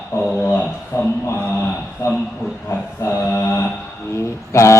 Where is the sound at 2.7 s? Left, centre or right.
Left.